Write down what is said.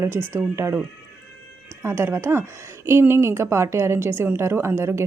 ఆలోచిస్తూ ఉంటాడు. ఆ తర్వాత ఈవినింగ్ ఇంకా పార్టీ అరేంజ్ చేసి ఉంటారు. అందరూ.